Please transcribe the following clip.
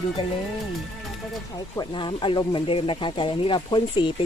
ดูกันเลยเราก็จะใช้ขวดน้ำอารมณ์เหมือนเดิมนะคะ แต่อันนี้เราพ่นสีไป